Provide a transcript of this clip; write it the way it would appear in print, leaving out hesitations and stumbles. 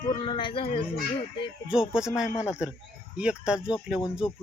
पूर्ण नाही झालं. झोपच नाही मला तर. एक तास झोपल्यावर झोप.